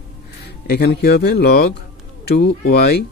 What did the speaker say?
এখানে কি হবে? Log 2y।